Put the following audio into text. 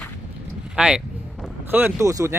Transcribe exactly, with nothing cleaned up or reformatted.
ไอ้ เคลื่อนตู้สูตรหยัง